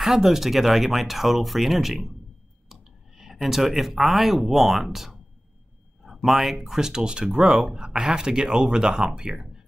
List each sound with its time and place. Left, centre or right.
0.0 s speech: centre
6.8 s speech: centre